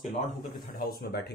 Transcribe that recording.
के लॉर्ड होकर के थर्ड हाउस में बैठे।